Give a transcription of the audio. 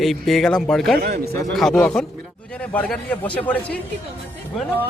এই পেয়ে গেলাম বার্গার, খাবো এখন। দুজনে বার্গার নিয়ে বসে পড়েছি।